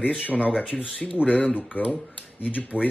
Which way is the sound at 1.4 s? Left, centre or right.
Left.